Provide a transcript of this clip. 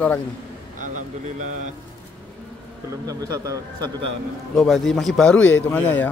Orang ini? Alhamdulillah belum sampai satu tahun. Loh, berarti masih baru ya hitungannya ya.